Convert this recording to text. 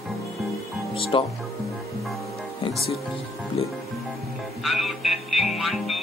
Stop, exit, play. Hello, testing 1 2.